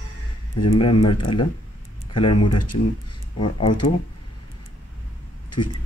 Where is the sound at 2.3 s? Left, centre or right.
Left.